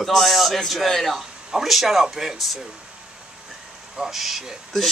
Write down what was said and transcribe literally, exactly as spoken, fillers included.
Doyle is murder. I'm gonna shout out Burns too. Oh shit. The